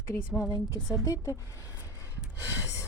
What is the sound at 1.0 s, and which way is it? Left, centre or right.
Speech, left.